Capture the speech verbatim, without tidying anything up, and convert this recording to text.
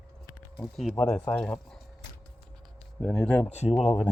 เมื่อกี้บ่ได้ใส่ครับ เดี๋ยวนี้เริ่มคิ้วแล้ว